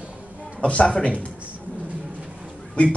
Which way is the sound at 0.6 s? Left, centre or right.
Left.